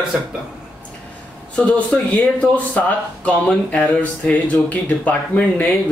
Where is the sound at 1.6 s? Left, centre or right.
Centre.